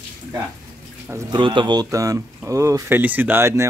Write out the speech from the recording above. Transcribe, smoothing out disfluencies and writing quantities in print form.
As brutas voltando. Ô, felicidade, né,